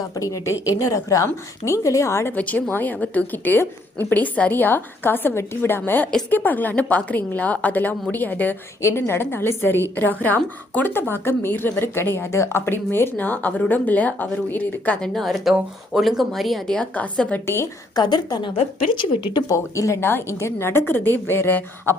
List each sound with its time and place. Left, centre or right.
0.1 s a woman's voice: left
2.3 s speech: centre
8.8 s speech: left
15.0 s speech: centre
16.9 s a woman's voice: centre
17.4 s a woman's voice: left
17.9 s a woman's voice: left
18.9 s speech: left
19.5 s speech: left